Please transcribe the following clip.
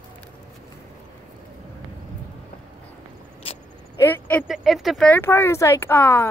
If the third part is like,